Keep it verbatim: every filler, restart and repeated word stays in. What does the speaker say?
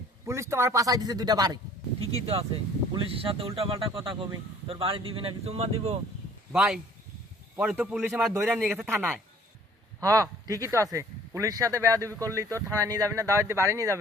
Police তোমার পাশায় দিছে দুইটা বাড়ি। ঠিকই তো আছে, পুলিশের সাথে উল্টা পাল্টা কথা কবি, তোর বাড়ি দিবি নাকি চুম্মা দিব? ভাই, পরে তো পুলিশ আমার দৈরা নিয়ে গেছে থানায়। হ্যাঁ, ঠিকই তো আছে, পুলিশের সাথে বেয়াদবি করলি তোর থানায় নিয়ে যাবি না দাওয়াত দিয়ে বাড়ি নিয়ে যাবি।